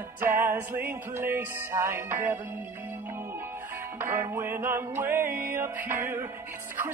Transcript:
Dazzling place I never knew. But when I'm way up here, it's